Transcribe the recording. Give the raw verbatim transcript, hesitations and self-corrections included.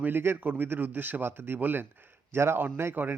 লীগের কর্মীদের উদ্দেশ্যে বার্তা দিয়ে বললেন, যারা অন্যায় করেন।